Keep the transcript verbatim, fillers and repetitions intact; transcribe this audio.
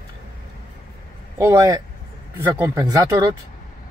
Ова е за компензаторот.